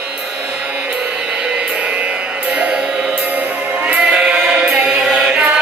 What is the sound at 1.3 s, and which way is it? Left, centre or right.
Music, centre.